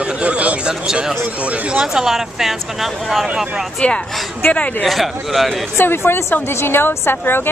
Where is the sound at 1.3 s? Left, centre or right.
Right.